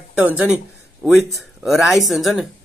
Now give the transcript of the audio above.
हुन्छ नि, with rice हुन्छ नि।